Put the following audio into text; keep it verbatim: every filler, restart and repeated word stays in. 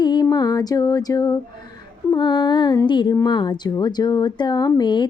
માં જોજો, મંદિરમાં જોજો તમે.